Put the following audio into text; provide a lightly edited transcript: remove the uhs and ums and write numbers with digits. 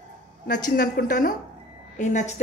నచ్చింది అనుకుంటాను. ఈ నచ్చితే.